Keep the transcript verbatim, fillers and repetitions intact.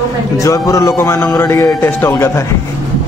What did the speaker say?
ଜୟପୁର ଲୋକମାନଙ୍କର ଟିକେ ଟେଷ୍ଟ ଅଲଗା ଥାଏ।